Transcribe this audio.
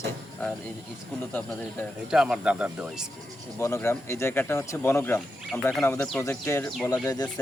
আর এই স্কুলও তো আপনাদের এটা আমার দাদার দেওয়া স্কুল। বনগ্রাম। এই জায়গাটা হচ্ছে বনগ্রাম। আমরা এখন আমাদের প্রজেক্টের বলা যায় যে